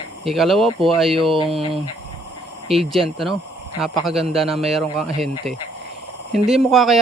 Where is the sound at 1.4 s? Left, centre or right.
Centre.